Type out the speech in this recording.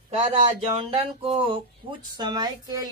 करा जॉन्डन को कुछ समय के।